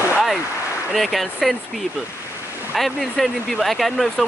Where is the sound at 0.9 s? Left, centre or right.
Centre.